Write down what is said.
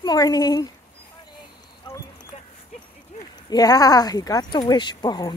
Morning. Morning. Oh, you got the stick, did you? Yeah, he got the wishbone.